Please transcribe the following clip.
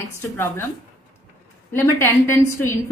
Next problem, limit n tends to infinity.